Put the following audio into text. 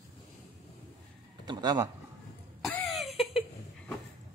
Tama-tama.